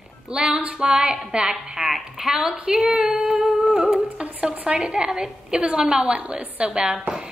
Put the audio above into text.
Loungefly backpack. How cute. I'm so excited to have it. It was on my want list so bad.